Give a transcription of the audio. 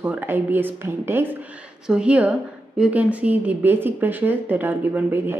For IBS Paintex. So here you can see the basic brushes that are given by the